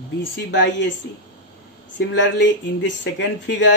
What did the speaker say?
BC by AC. Similarly, in this second figure,